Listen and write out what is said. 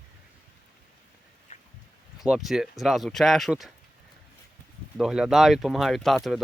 Хлопці зразу чешуть, доглядають, допомагають татові.